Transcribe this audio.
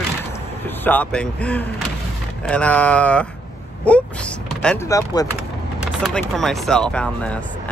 Shopping and oops, ended up with something for myself. Found this.